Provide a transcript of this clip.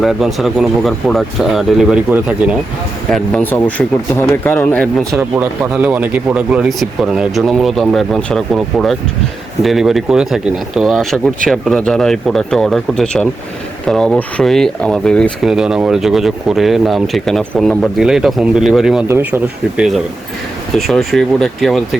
Advance ছাড়া কোনো প্রকার প্রোডাক্ট ডেলিভারি করে থাকি না। অ্যাডভান্স অবশ্যই করতে হবে, কারণ অ্যাডভান্স ছাড়া প্রোডাক্ট পাঠালে অনেকেই প্রোডাক্টগুলো রিসিভ করে না। এর জন্য মূলত আমরা অ্যাডভান্স ছাড়া কোনো প্রোডাক্ট ডেলিভারি করে থাকি না। তো আশা করছি আপনারা যারা এই প্রোডাক্টটা অর্ডার করতে চান, তারা অবশ্যই আমাদের স্ক্রিনে দেওয়া নাম্বারে যোগাযোগ করে নাম, ঠিকানা, ফোন নাম্বার দিলে এটা হোম ডেলিভারির মাধ্যমে সরাসরি পেয়ে যাবেন। তো সরাসরি প্রোডাক্টটি আমাদের থেকে।